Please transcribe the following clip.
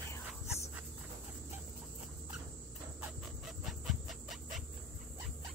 Nails.